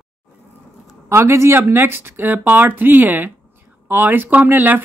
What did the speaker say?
आगे जी अब next part 3 है और इसको हमने लेफ्ट।